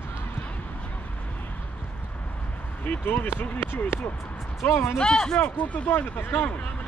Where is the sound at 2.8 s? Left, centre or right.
Left.